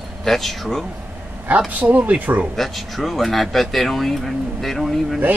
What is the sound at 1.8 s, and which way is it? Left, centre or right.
Speech, right.